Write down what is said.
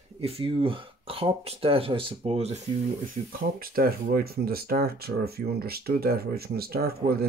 If you copped that, I suppose, if you copped that right from the start, or if you understood that right from the start, well then